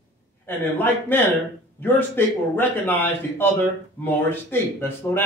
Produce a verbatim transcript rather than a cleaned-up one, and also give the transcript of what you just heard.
And in like manner, your state will recognize the other Moorish state. Let's slow down.